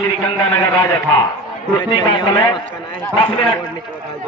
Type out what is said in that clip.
श्री गंगानगर राजस्थान। कुश्ती का समय 10 मिनट।